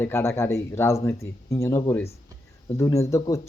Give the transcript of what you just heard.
কাটাকাটি রাজনীতি হিঙেনও করিস। দুনিয়াতে তো।